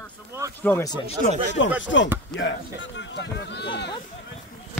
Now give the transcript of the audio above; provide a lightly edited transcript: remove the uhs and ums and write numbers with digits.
Strong, Essien. Strong, strong, strong. Yeah.